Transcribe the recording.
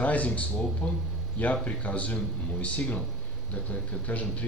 Rising slope-om ja prikazujem moj signal. Dakle, kad kažem 3